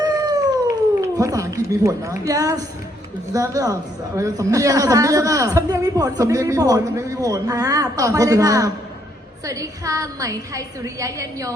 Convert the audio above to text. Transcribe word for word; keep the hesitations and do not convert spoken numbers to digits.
ภาษาอังกฤษมีผลนะ Yes. อะไรสำเนียงอะสำเนียงอะ สำเนียงมีผล สำเนียงมีผลสำเนียงมีผล อ่าต่อไป คนสุดท้าย เลยค่ะ ครับ สวัสดีค่ะ ไหมไทยสุริยะยันยง